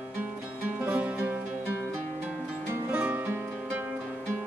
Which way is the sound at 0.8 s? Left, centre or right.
Right.